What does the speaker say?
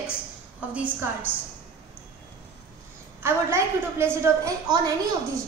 Of these cards. I would like you to place it on any of these.